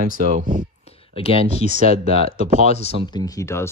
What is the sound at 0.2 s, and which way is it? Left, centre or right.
Speech, right.